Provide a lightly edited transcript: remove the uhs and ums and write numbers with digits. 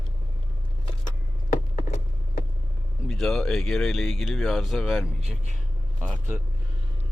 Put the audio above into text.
Bir daha EGR ile ilgili bir arıza vermeyecek. Artı.